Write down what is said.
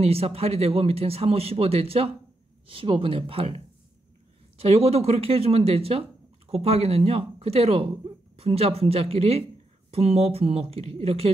2, 4, 8이 되고 밑에는 3, 5, 15 되죠? 15분의 8. 자, 요거도 그렇게 해주면 되죠? 곱하기는요, 그대로 분자, 분자끼리, 분모, 분모끼리 이렇게.